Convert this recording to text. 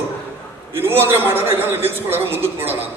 ನೀನು ಹ್ಞೂ ಅಂದ್ರೆ ಮಾಡೋಣ, ಇಲ್ಲಾಂದ್ರೆ ನಿಲ್ಸ್ಕೊಳ್ಳೋಣ, ಮುಂದಕ್ಕೆ ನೋಡೋಣ ಅಂತ.